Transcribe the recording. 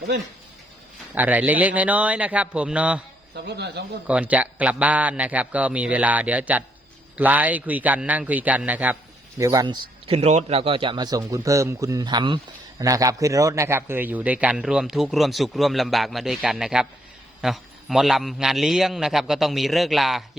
อะไรเล็กๆน้อยๆนะครับ ผมเนาะ สับรถหน่อยสองคน ก่อนจะกลับบ้านนะครับ ก็มีเวลาเดี๋ยวจัดไลฟ์คุยกันนั่งคุยกันนะครับ เดี๋ยววันขึ้นรถเราก็จะมาส่งคุณเพิ่มคุณหำนะครับ ขึ้นรถนะครับ เคยอยู่ด้วยกันร่วมทุกข์ร่วมสุขร่วมลำบากมาด้วยกันนะครับ เนาะหมอลำงานเลี้ยงนะครับ ก็ต้องมีเลิกลา